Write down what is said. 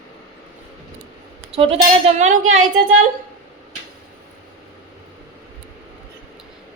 છોટું, તારે જમવાનું કે આવી છે? ચાલ.